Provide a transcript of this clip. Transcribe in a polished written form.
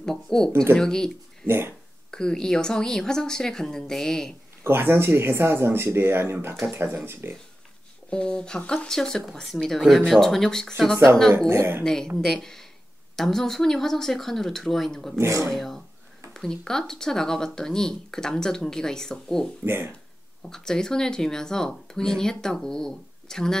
먹고 그러니까 저녁이 네. 그 이 여성이 화장실에 갔는데 그 화장실이 회사 화장실이에요? 아니면 바깥 화장실이에요? 바깥이었을 것 같습니다. 왜냐하면 그렇죠. 저녁 식사가 식사 후에, 네. 끝나고 네. 근데 남성 손이 화장실 칸으로 들어와 있는 걸 본 거예요. 보니까 쫓아 나가봤더니 그 남자 동기가 있었고 갑자기 손을 들면서 본인이 했다고 장난.